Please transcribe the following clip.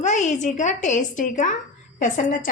ఈజీగా టేస్టీగా పెసర్ల.